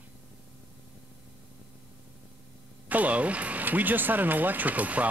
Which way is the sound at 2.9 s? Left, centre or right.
Right.